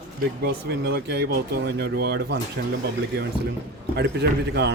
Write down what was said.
Big boss വിന്നറൊക്കെ ആയി പുറത്തു വന്നു കഴിഞ്ഞാൽ ഒരുപാട് ഫംഗ്ഷനിലും പബ്ലിക് ഇവന്റ്സിലും അടുപ്പിച്ചടുപ്പിച്ച് കാണാൻ.